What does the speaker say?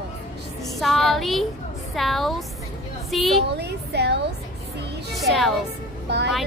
Solly sells sea Solly sells seashells by